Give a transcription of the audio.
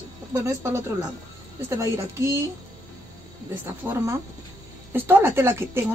Bueno, es para el otro lado. Este va a ir aquí, de esta forma. Es toda la tela que tengo.